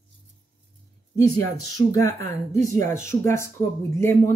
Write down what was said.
This your sugar, and this your sugar scrub with lemon.